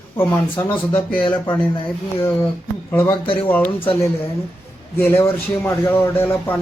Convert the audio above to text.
व माणसांना सुद्धा प्यायला पाणी नाही. फळबाग तरी वाळून चाललेले आहे आणि गेल्या वर्षी माडग्याळ ओढ्याला पाणी.